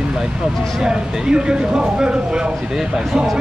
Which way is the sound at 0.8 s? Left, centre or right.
Centre.